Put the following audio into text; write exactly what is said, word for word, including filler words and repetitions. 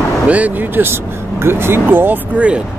Man, you just, you can go off grid.